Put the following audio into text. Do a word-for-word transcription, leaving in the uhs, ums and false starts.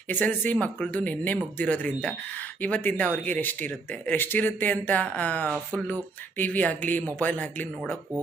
S L C ಮಕ್ಕಳದು ನಿನ್ನೆ ಮುಗ್ದಿರೋದ್ರಿಂದ ಇವತ್ತಿಂದ ಅವ್ರಿಗೆ ರೆಸ್ಟ್ ಇರುತ್ತೆ. ರೆಸ್ಟ್ ಇರುತ್ತೆ ಅಂತ full T V ಆಗಲಿ, ಮೊಬೈಲ್ ಆಗಲಿ ನೋಡೋಕ್ಕೆ.